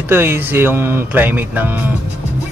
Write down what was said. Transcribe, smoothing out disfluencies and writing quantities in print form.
Ito is yung climate ng